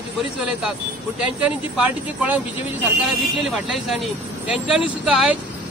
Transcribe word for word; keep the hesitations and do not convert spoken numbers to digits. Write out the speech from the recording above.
बरी चलयतात, पूण तेंच्यांनी जी पार्टीची कोणाक बीजेपीची सरकारान विकलेली फाटल्या दिसांनी, तेंच्यांनी सुद्दां आयज.